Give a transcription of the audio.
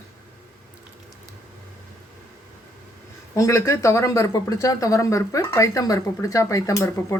உங்களுக்கு துவரம்பருப்பு பிடிச்சா துவரம்பருப்பு, பைத்தம்பருப்பு பிடிச்சா பைத்தம்பருப்பு போட்டு.